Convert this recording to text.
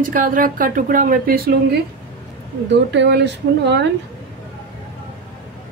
Inch का अदरक का टुकड़ा मैं पीस लूँगी। 2 table spoon oil.